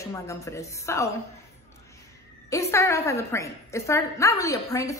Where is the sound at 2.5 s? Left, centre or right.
Centre.